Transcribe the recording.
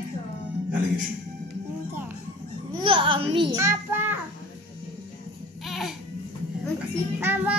Elég is. Mami. Apa. Mama.